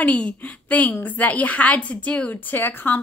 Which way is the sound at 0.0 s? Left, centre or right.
Left.